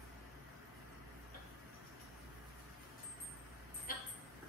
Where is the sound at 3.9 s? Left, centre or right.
Left.